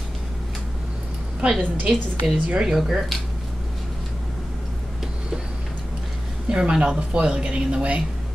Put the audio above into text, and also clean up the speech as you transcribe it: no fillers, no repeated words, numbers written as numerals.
Probably doesn't taste as good as your yogurt. Never mind all the foil getting in the way.